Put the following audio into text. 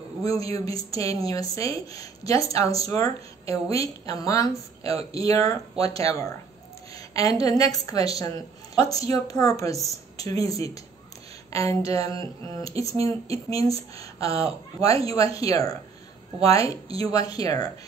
will you be staying in USA? Just answer a week, a month, a year, whatever. And the next question, what's your purpose to visit? And it means why you are here, why you are here.